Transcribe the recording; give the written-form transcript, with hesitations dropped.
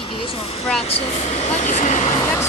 Io sono Frax. Oggi sono con